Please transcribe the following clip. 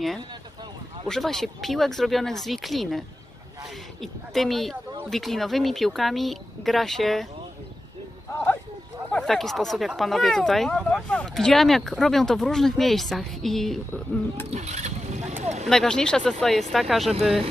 Używa się piłek zrobionych z wikliny. I tymi wiklinowymi piłkami gra się w taki sposób jak panowie tutaj. Widziałam, jak robią to w różnych miejscach i najważniejsza zasada jest taka, żeby